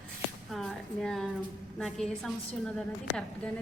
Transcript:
నాకు ఏ సమస్య ఉన్నదనేది కరెక్ట్గానే.